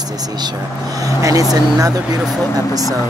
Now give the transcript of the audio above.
Isha, and it's another beautiful episode.